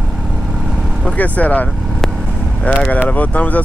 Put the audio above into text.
Por que será, né? É, galera, voltamos a